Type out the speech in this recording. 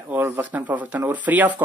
और वक्तन फ़वक्तन और free of.